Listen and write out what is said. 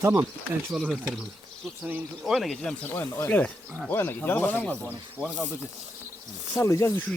Tamam. Ben çuvalı örterim hemen. Tut sen o yana geç sen o yana, o yana. Evet. O yana geç. Yana başa geç. Kovanı kaldıracağız. Sallayacağız, düşüreceğiz.